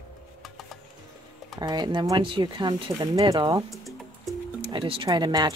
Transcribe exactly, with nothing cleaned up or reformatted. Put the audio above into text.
All right, and then once you come to the middle, I just try to match.